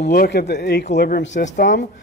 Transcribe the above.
Look at the equilibrium system.